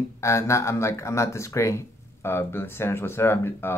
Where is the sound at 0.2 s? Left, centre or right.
Left.